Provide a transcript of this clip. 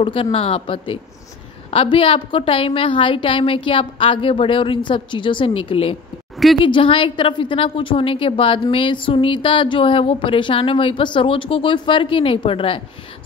छोड़कर ना आ पाते। अभी आपको टाइम है, हाई टाइम है कि आप आगे बढ़े और इन सब चीज़ों से निकले, क्योंकि जहां एक तरफ इतना कुछ होने के बाद में सुनीता जो है वो परेशान है, वहीं पर सरोज को कोई फ़र्क ही नहीं पड़ रहा है।